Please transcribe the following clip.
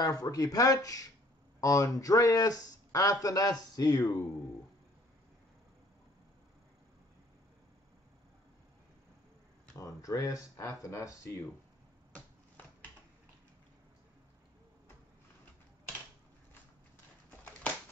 Rookie patch, Andreas Athanasiou. Andreas Athanasiou.